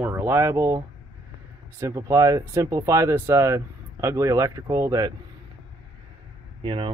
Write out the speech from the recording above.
More reliable. Simplify this ugly electrical that, you know,